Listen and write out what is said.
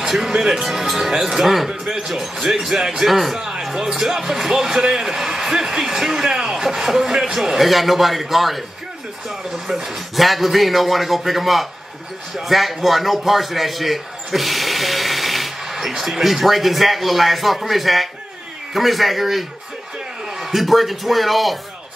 2 minutes as Donovan Mitchell zigzags inside, floats it up and floats it in. 52 now for Mitchell. They got nobody to guard him. Goodness, Donovan Mitchell. Zach LaVine don't want to go pick him up. Zach, boy, no parts of that shit. He breaking Zach little ass off. Come here, Zach. Come here, Zachary. He breaking Twin off.